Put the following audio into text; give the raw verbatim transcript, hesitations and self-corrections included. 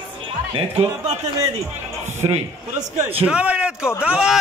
Недко. Бате, Меди. Three, Пръскай. Давай, Недко, давай!